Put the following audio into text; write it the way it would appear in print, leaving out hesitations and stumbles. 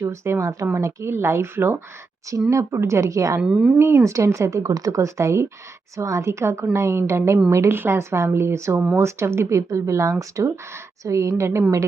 చూస్తే మాత్రం మనకి లైఫ్లో చిన్నప్పుడు జరిగే అన్ని ఇన్సిడెంట్స్ అయితే గుర్తుకొస్తాయి. సో అది కాకుండా ఏంటంటే middle class family. So most of the people belongs to, so ఏంటంటే మిడిల్.